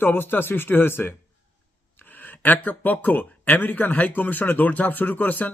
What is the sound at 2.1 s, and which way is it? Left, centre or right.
Speech, left.